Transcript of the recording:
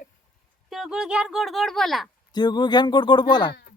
तिळगुळ घ्या आणि गोड गोड बोला. तिळगुळ घ्या आणि गोड गोड बोला.